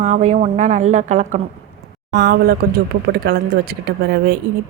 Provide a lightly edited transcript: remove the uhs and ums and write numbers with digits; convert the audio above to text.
மாவையும் ஒன்றா நல்லா கலக்கணும். மாவில் கொஞ்சம் உப்பு போட்டு கலந்து வச்சுக்கிட்ட பிறகு இனி.